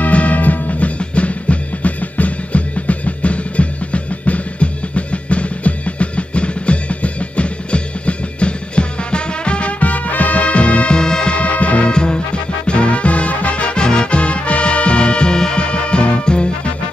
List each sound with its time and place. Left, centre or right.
0.0 s music: left
11.0 s music: centre
11.3 s music: left
11.9 s music: left
13.7 s music: left